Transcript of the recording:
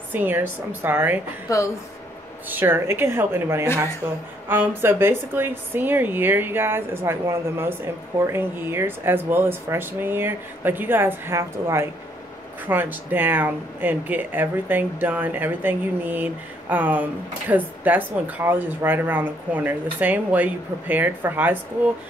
Seniors, I'm sorry. Both. Sure, it can help anybody in high school. So basically, senior year, you guys, is like one of the most important years, as well as freshman year. Like, you guys have to like crunch down and get everything done, everything you need, because that's when college is right around the corner. The same way you prepared for high school,